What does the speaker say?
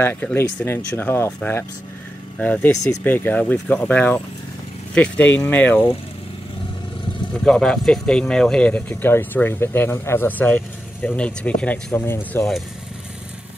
Back at least an inch and a half perhaps. This is bigger. We've got about 15 mil. We've got about 15 mil here that could go through, but then, as I say, it'll need to be connected on the inside.